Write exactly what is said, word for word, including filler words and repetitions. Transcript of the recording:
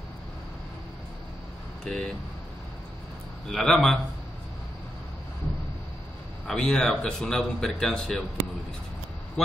Que la dama había ocasionado un percance automovilístico.